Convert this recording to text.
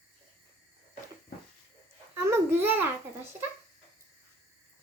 Ama güzel arkadaşlar.